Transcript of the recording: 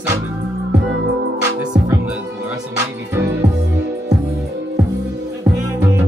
7. This is from the Russell Navy playlist.